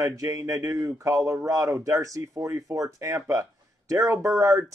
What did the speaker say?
Jay Nadeau, Colorado. Darcy 44, Tampa. Daryl Burrard,